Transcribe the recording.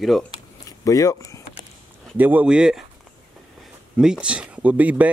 Get up. But yep, that where we at. Meech will be back.